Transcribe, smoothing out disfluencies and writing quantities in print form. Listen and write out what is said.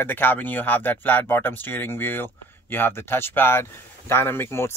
At the cabin, you have that flat bottom steering wheel, you have the touchpad, dynamic mode.